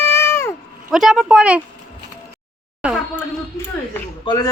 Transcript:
ওটা আবার পরে। কলেজে।